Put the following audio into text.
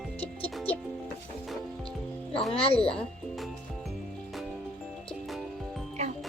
จิบจิบจิบ น้องหน้าเหลือง จิบ อ้าว